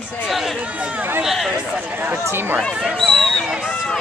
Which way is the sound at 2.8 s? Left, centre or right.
Centre.